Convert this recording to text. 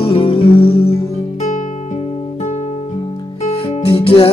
Tidak.